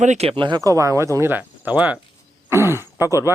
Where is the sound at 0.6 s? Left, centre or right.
Right.